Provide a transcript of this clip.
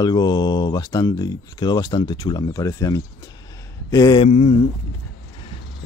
Quedó bastante chula, me parece a mí.